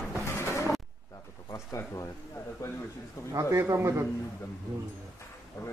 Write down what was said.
Так вот проскакивает. А ты там этот.